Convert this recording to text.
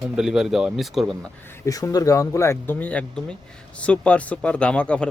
Home delivery দেওয়া, miss করবেন না। এই সুন্দর গাউনগুলো একদমই একদমই সুপার সুপার ধামাকা অফারে।